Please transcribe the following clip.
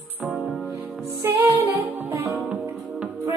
Sing it back.